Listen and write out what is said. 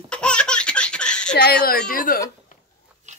Taylor, do the.